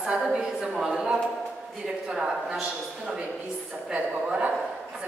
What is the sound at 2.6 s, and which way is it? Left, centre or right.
A woman's voice, centre.